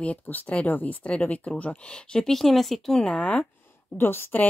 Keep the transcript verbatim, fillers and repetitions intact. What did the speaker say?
Vietku, stredový, stredový krúžok. Že pichneme si tu na do stredu.